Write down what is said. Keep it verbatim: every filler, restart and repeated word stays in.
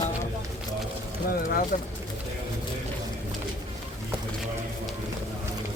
പ്രത്യേക നിർദ്ദേശം തന്നിട്ടുള്ളത് ഈ പരിപാടിയിൽ പങ്കെടുക്കുന്ന ആളുകൾ.